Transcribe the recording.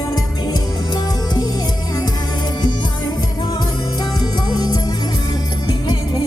รมีน้องพี่ ถอยถอยต้องคอยจะลาที่เพลง